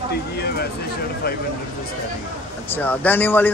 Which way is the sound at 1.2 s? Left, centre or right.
Left.